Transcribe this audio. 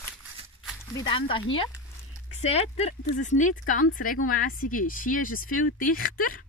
Bei dem hier seht ihr, dass es nicht ganz regelmäßig ist. Hier ist es viel dichter.